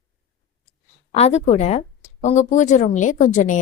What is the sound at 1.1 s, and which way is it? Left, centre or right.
A woman's voice, left.